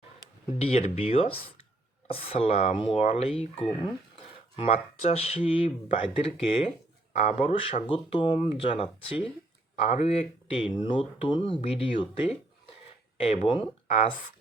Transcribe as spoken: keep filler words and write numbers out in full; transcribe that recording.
Dear viewers, আসসালামু আলাইকুম। মাছ চাষি ভাইদেরকে আবারও স্বাগতম জানাচ্ছি আরও একটি নতুন ভিডিওতে এবং আজ।